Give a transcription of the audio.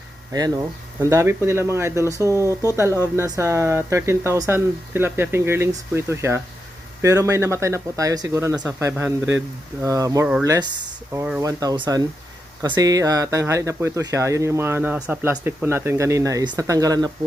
Ayan oh. Ang dami po nila, mga idol. So total of nasa 13,000 tilapia fingerlings po ito siya. Pero may namatay na po tayo siguro nasa 500 more or less or 1,000. Kasi tanghali na po ito siya. Yun yung mga nasa plastic po natin kanina is natanggalan na po.